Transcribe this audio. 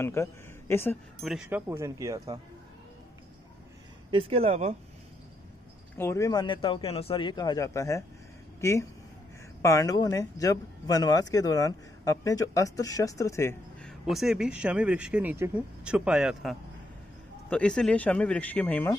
मानकर इस वृक्ष का पूजन किया था। इसके अलावा और भी मान्यताओं के अनुसार ये कहा जाता है कि पांडवों ने जब वनवास के दौरान अपने जो अस्त्र शस्त्र थे उसे भी शमी वृक्ष के नीचे ही छुपाया था, तो इसलिए शमी वृक्ष की महिमा।